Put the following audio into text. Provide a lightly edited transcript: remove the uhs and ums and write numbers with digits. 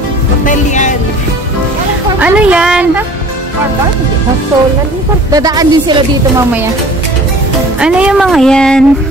Hotel yan. Ano yan? Dadaan din sila dito mamaya. Ano yung mga yan?